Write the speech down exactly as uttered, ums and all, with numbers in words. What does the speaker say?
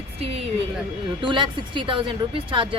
Sixty two lakh sixty thousand rupees charge.